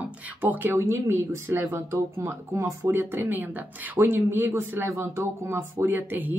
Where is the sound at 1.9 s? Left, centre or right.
Right.